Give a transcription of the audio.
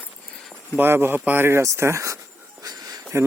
ভয়াবহ পাহাড়ি রাস্তা। এর।